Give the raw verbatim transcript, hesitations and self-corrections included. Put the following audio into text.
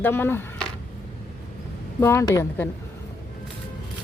మనం బాగుంటాయి అందుకని.